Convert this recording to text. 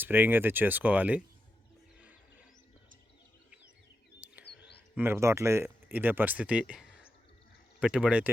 Spraying అయితే చేసుకోవాలి. మిరప తోటలో ఇదే పరిస్థితి. పెట్టుబడి అయితే.